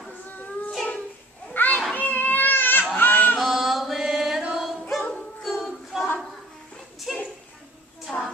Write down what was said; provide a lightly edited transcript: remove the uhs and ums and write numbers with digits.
Tick, tock. I'm a little cuckoo clock. Tick tock.